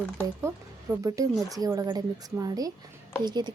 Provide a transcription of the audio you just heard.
ರುಬ್ಬಬೇಕು. ರುಬ್ಬಿಟ್ಟು ಮಜ್ಜಿಗೆ ಒಳಗಡೆ ಮಿಕ್ಸ್ ಮಾಡಿ ಹೀಗೆ.